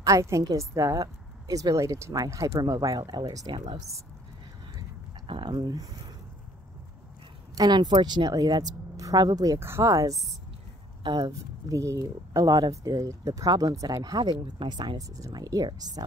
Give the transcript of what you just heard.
I think is related to my hypermobile Ehlers-Danlos. And unfortunately, that's probably a cause of a lot of the problems that I'm having with my sinuses and my ears. So.